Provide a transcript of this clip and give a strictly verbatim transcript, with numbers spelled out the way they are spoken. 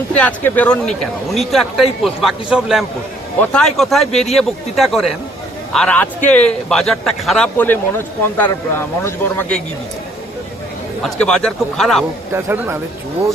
আজকে বেরোননি কেন? উনি তো একটাই পোস্ট, বাকি সব ল্যাম্প পোস্ট। কথায় কথায় বেরিয়ে বক্তৃতা করেন। আর আজকে বাজারটা খারাপ বলে মনোজ পন্ত আর আহ, মনোজ বর্মাকে এগিয়ে দিচ্ছে। আজকে বাজার খুব খারাপ। ছাড়ুন, আরে চোর।